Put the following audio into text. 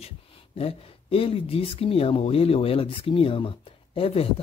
Né? Ele diz que me ama, ou ele ou ela diz que me ama. É verdade?